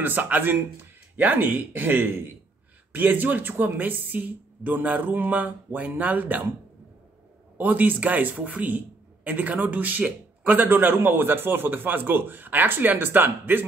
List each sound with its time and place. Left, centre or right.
0.0 s a man's voice: right
7.5 s a man's voice: right